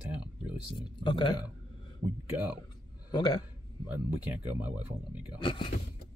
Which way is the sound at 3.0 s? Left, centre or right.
Centre.